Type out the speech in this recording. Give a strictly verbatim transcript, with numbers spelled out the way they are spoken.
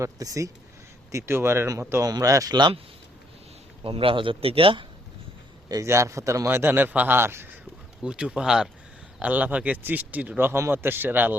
করতেছি। তৃতীয়বারের মতো আমরা আসলাম ওমরা হজর থেকে। এই যে আরাফাতের ময়দানের পাহাড়, উঁচু পাহাড়, আল্লাহ পাকের সৃষ্টির রহমতের সেরা।